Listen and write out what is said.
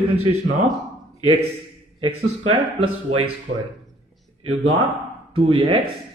Differentiation of x, x square plus y square. You got 2x.